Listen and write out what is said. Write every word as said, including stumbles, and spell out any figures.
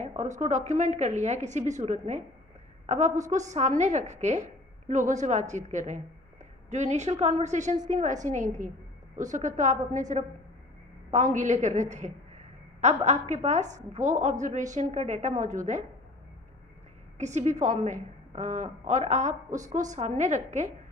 और उसको डॉक्यूमेंट कर लिया है किसी भी सूरत में। अब आप उसको सामने रख के लोगों से बातचीत कर रहे हैं। जो इनिशियल कॉन्वर्सेशंस थी, वो ऐसी नहीं थी। उस वक्त तो आप अपने सिर्फ पाँव गीले कर रहे थे। अब आपके पास वो ऑब्जर्वेशन का डेटा मौजूद है किसी भी फॉर्म में और आप उसको सामने रख के।